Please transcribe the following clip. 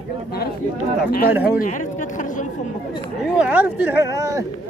قطع الحولي. عرفت كتخرجوا من فمك. ايوا عرفت.